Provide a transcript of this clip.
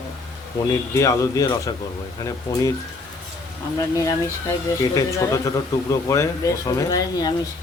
পনির দিয়ে আলু দিয়ে রসা করব। এখানে পনির আমরা নিরামিষ খাই কেটে ছোট ছোট টুকরো করে প্রথমে নিরামিষ।